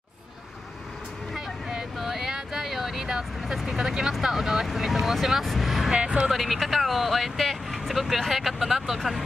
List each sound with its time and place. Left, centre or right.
1.3 s vehicle: centre
3.3 s speech: centre
5.9 s speech: right
6.3 s speech: centre